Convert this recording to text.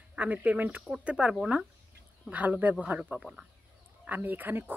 আমি পেমেন্ট করতে পারবো না, ভালো ব্যবহারও পাবো না। আমি এখানে।